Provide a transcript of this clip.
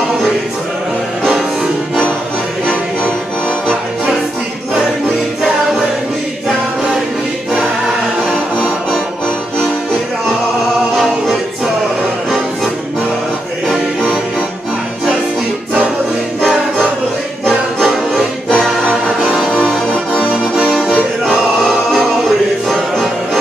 Returns to nothing. I just keep letting me down, letting me down, letting me down. It all returns to nothing. I just keep tumbling down, tumbling down, tumbling down. It all returns.